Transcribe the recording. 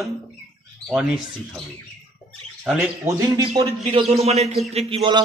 অনিশ্চিত হবে। তাহলে অধীন বিপরীত বিরোধ অনুমানের ক্ষেত্রে কি বলা?